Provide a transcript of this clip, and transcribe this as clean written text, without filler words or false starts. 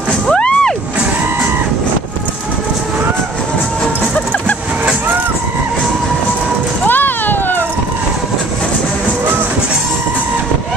Woo!